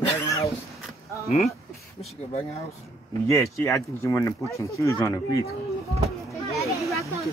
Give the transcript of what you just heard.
Back in the house. Hmm? She go back in the house? Yeah, I think she wanted to put some shoes on her feet.